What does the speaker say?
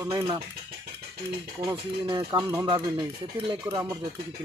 ନାଇଁ ନା କି କୌଣସି ଇନେ କାମ ଧନ୍ଦା ବି ନାଇଁ। ସେଥିର୍ ଲାଗି କରି ଆମର ଯେତିକି।